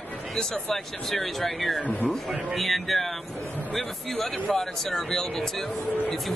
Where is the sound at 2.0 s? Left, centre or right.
Centre.